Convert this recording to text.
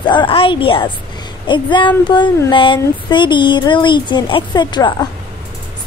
Or ideas. Example, man, city, religion, etc.